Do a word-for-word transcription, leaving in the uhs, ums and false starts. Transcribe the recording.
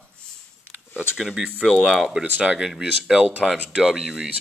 That's going to be filled out, but it's not going to be just L times W.